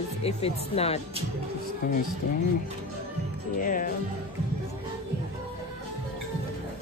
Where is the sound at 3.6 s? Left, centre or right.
Left.